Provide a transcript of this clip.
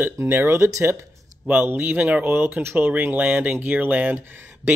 Narrow the tip while leaving our oil control ring land and gear land.